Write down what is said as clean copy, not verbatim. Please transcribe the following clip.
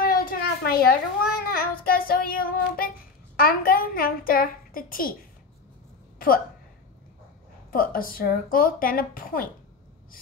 Really turn off my other one. I was gonna show you a little bit. I'm going to draw the teeth. Put a circle, then a point.